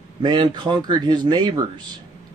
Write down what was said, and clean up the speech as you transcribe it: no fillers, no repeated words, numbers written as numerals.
Man conquered his neighbors.